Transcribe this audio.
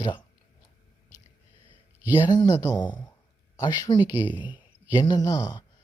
இறங்குனதும் அஸ்வினிக்கு என்னெல்லாம்